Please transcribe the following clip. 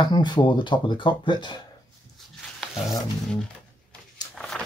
Pattern for the top of the cockpit.